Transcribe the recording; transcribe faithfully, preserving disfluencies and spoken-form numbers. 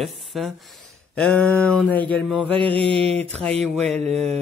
Euh, on a également Valérie Trierweiler.